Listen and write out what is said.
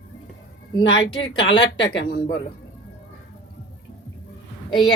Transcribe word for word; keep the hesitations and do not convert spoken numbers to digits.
নাইটির কালারটা কেমন বলো? এই।